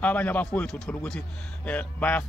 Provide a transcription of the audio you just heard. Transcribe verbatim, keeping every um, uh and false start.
Abanye abafowethu uthola ukuthi eh.